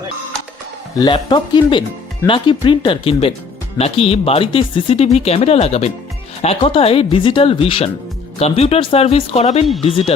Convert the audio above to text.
Laptop কিনবেন নাকি printer কিনবেন নাকি বাড়িতে সিসিটিভি ক্যামেরা লাগাবেন, এক কথায় digital vision computer service করাবেন ডিজিটাল।